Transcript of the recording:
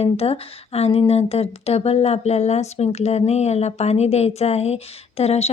आणि नंतर डबल आपल्याला स्प्रिंकलरने याला पाणी द्यायचं आहे. तर अशा.